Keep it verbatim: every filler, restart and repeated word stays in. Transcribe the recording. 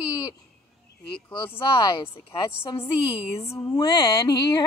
Pete. Pete closed his eyes to catch some Z's when he